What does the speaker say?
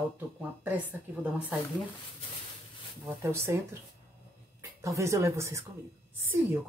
Eu tô com uma pressa aqui, vou dar uma saidinha. Vou até o centro. Talvez eu leve vocês comigo. Se eu